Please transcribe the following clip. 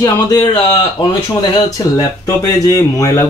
আমাদের অনেক সময় দেখা যাচ্ছে ল্যাপটপে যে ময়লা।